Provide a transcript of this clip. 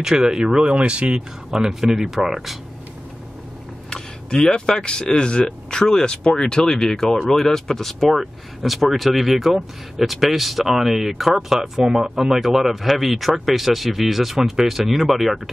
Feature that you really only see on Infiniti products. The FX is truly a sport utility vehicle. It really does put the sport in sport utility vehicle. It's based on a car platform, unlike a lot of heavy truck-based SUVs. This one's based on unibody architecture.